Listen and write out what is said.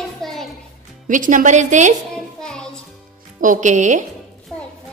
Which number is this? 5. Okay. 5.